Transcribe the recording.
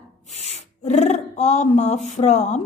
F R O M, from.